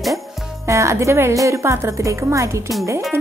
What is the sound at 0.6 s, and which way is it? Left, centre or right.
A woman's voice, right.